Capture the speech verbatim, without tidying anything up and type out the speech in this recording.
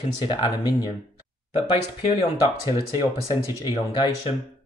Consider aluminium. But based purely on ductility or percentage elongation,